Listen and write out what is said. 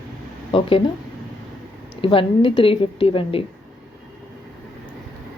ఓకేనా? ఇవన్నీ 350 అండి.